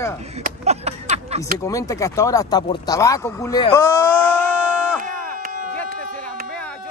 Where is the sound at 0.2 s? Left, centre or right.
Centre.